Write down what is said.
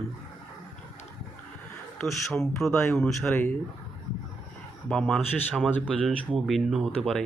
তো সম্প্রদায় অনুসারে বা মানুষের সামাজিক প্রয়োজনসমূহ ভিন্ন হতে পারে।